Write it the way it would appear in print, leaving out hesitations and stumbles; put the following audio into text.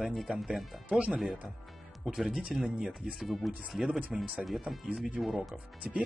Контента. Сложно ли это? Утвердительно нет, если вы будете следовать моим советам из видеоуроков. Теперь